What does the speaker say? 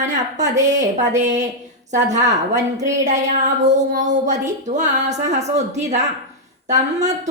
പദേ പദേ സധാവൻ ക്രീഡയാ ഭൂമൗ പതിത്വാ സഹസോദ്ധിത. തം.